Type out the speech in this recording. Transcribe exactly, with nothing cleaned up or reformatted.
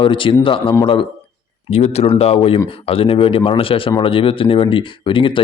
ഒരു ചിന്ത നമ്മുടെ ജീവിതത്തിലുണ്ടാവുകയും അതിനുവേണ്ടി മരണശേഷമുള്ള ജീവിതത്തിന് വേണ്ടി ഒരുങ്ങി.